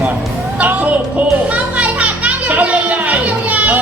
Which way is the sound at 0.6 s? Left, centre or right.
Right.